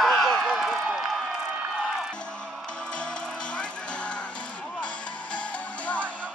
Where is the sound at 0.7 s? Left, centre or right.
Centre.